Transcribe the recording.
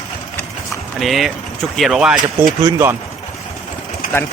อันนี้ชุกเกียรติบอกว่าจะปูพื้นก่อน ด้าน